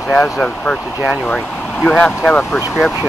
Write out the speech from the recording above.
As of 1st of January, you have to have a prescription.